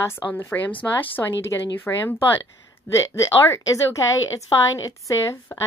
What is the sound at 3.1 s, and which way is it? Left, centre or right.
Speech, left.